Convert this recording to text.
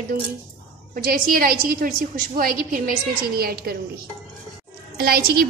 दूँगी और जैसे ही इलायची की थोड़ी सी खुशबू आएगी फिर मैं इसमें चीनी ऐड करूँगी। इलायची की।